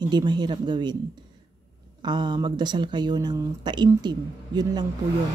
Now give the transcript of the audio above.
Hindi mahirap gawin. Magdasal kayo ng taimtim. Yun lang po yun.